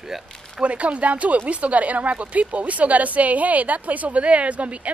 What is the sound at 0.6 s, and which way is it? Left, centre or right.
Speech, right.